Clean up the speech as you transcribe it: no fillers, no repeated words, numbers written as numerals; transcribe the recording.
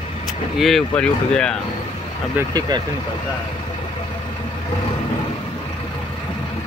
ये ऊपर ही उठ गया। अब देखिए कैसे निकलता है।